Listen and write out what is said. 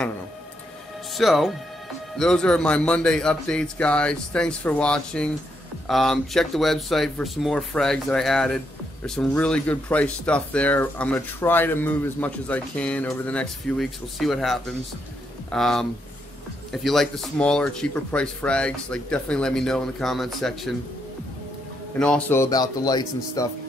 I don't know. So, those are my Monday updates, guys. Thanks for watching. Check the website for some more frags that I added. There's some really good price stuff there. I'm going to try to move as much as I can over the next few weeks. We'll see what happens. If you like the smaller, cheaper price frags, like, definitely let me know in the comments section. And also about the lights and stuff.